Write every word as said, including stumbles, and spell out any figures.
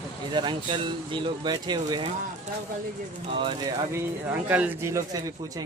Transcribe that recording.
इधर अंकल जी लोग बैठे हुए हैं और अभी अंकल जी लोग से भी पूछेंगे।